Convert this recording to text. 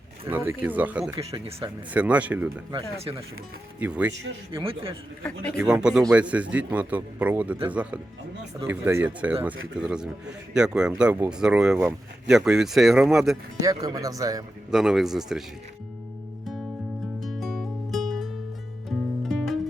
На такі заходи? Поки що не самі. Це наші люди? Наші, всі наші люди. І ви. І ми теж. І вам подобається з дітьми, то проводити заходи? І вдається, я наскільки зрозумів. Дякую вам, дай Бог здоров'я вам. Дякую від всієї громади. Дякуємо навзаєм. До нових зустрічей.